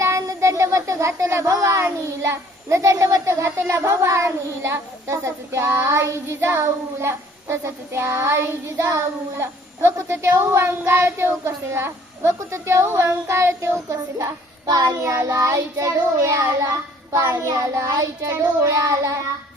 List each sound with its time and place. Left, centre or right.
0.0 s child singing: right
14.7 s child singing: right
15.0 s child singing: right